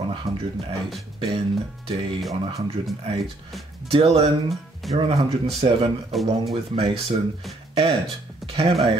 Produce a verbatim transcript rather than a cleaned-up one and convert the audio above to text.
On a hundred and eight, Ben D on a hundred and eight, Dylan, you're on a hundred and seven, along with Mason, and Cam A.